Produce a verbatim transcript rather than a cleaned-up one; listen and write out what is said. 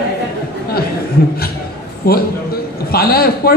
फाल्यां.